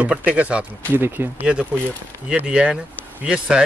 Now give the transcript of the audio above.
दुपट्टे के साथ में। ये देखिए, ये देखो, ये डिजाइन है, ये साइज।